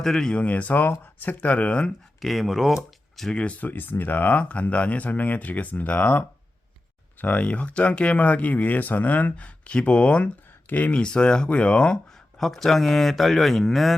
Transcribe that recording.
카드를 이용해서 색다른 게임으로 즐길 수 있습니다. 간단히 설명해 드리겠습니다. 자, 이 확장 게임을 하기 위해서는 기본 게임이 있어야 하고요. 확장에 딸려 있는